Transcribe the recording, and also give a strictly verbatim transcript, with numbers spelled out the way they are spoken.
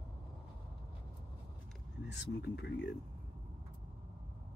It is smoking pretty good.